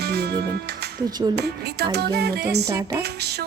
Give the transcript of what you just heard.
দিয়ে দেবেন। তো চলুন, আজকের মতন টাটা।